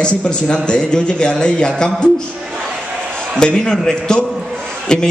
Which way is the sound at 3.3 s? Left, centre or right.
Left.